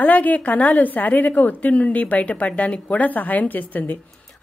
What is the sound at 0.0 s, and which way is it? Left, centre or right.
A woman's voice, left.